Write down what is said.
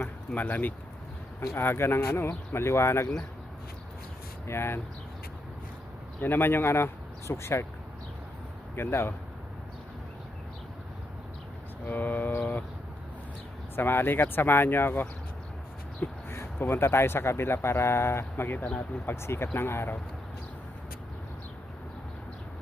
Malamig. Ang aga ng ano, maliwanag na. Yan. Yan naman yung ano, Souk Sharq. Ganda oh. So, halika't samahan nyo ako. Pumunta tayo sa kabila para makita natin yung pagsikat ng araw.